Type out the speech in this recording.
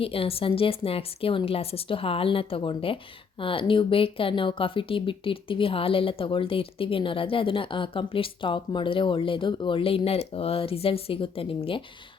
ಸಂಜೆ ಸ್ನ್ಯಾಕ್ಸ್ಗೆ ಒಂದು ಗ್ಲಾಸಷ್ಟು ಹಾಲನ್ನ ತೊಗೊಂಡೆ. ನೀವು ಬೇಕಾ, ನಾವು ಕಾಫಿ ಟೀ ಬಿಟ್ಟಿರ್ತೀವಿ, ಹಾಲೆಲ್ಲ ತೊಗೊಳ್ದೇ ಇರ್ತೀವಿ ಅನ್ನೋರಾದರೆ ಅದನ್ನು ಕಂಪ್ಲೀಟ್ ಸ್ಟಾಪ್ ಮಾಡಿದ್ರೆ ಒಳ್ಳೆಯದು, ಒಳ್ಳೆ ಇನ್ನೂ ರಿಸಲ್ಟ್ ಸಿಗುತ್ತೆ ನಿಮಗೆ.